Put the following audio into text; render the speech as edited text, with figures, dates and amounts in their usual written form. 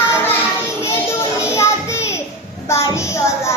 নাই দুনিয়াতে বাড়িওয়ালা।